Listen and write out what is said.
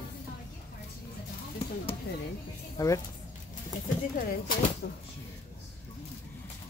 Estos son diferentes. A ver. Este es diferente esto.